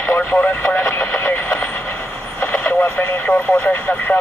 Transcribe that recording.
Ball 4 kohla PCS. Duwapen sohr kohdo neksang.